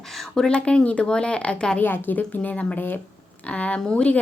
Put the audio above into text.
ഉരുളക്കിഴങ്ങ് ഇതുപോലെ കറിയാക്കിയത്, പിന്നെ നമ്മുടെ മോര്.